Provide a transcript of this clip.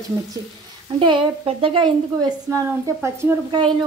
పచ్చిమిర్చి అంటే పెద్దగా ఎందుకు వేస్తున్నాను అంటే పచ్చిమిరపకాయలు.